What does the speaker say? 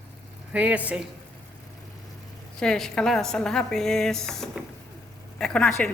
হয়ে গেছে, শেষ, খালাস। আল্লাহ হাফেজ। এখন আসেন।